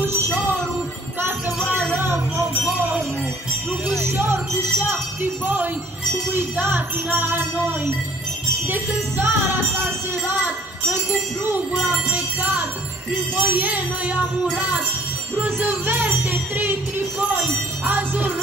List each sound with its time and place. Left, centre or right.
1.9 s music: right
4.0 s music: right
11.8 s music: right
15.3 s music: right
17.8 s music: right